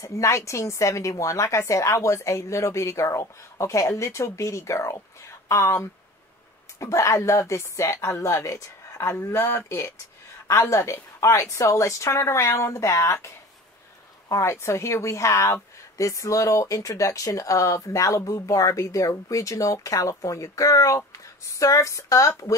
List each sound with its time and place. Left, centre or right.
0.0 s a woman's voice: left
9.1 s a woman's voice: left
14.3 s a woman's voice: left